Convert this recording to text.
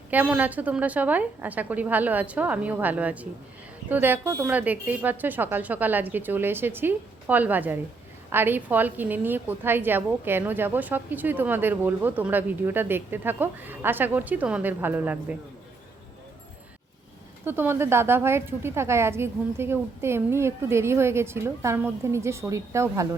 কেমন আছো তোমরা সবাই? আশা করি ভালো আছো, আমিও ভালো আছি। তো দেখো, তোমরা দেখতেই পাচ্ছ সকাল সকাল আজকে চলে এসেছি ফল বাজারে। আর এই ফল কিনে নিয়ে কোথায় যাব, কেন যাব, সব কিছুই তোমাদের বলবো। তোমরা ভিডিওটা দেখতে থাকো, আশা করছি তোমাদের ভালো লাগবে। তো তোমাদের দাদা ভাইয়ের ছুটি থাকায় আজকে ঘুম থেকে উঠতে এমনি একটু দেরি হয়ে গেছিলো, তার মধ্যে নিজের শরীরটাও ভালো।